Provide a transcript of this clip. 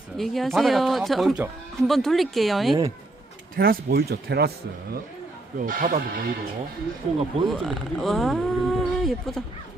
얘기하세요. 바다가 쫙 저 보이죠? 한번 돌릴게요. 네. 테라스 보이죠? 테라스. 요 바다도 보이고 뭔가 보이는 쪽에 사진 와, 예쁘다.